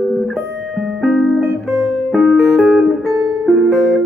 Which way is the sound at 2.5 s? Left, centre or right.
Centre.